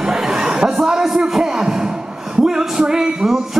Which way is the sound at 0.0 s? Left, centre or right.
Centre.